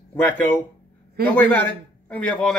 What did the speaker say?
Wacko. Don't worry about it. I'm gonna be up all night.